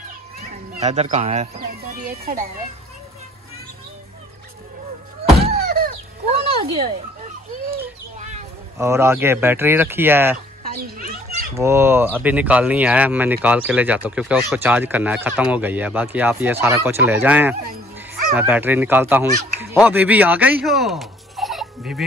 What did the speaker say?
हैदर कहाँ है? हैदर ये खड़ा है। कौन आ गया है? और आगे बैटरी रखी है। हाँ जी। वो अभी निकालनी है, मैं निकाल के ले जाता हूँ क्योंकि उसको चार्ज करना है, ख़त्म हो गई है। बाकी आप ये सारा कुछ ले जाएं, मैं बैटरी निकालता हूँ। ओ बीबी आ गई हो, बीबी।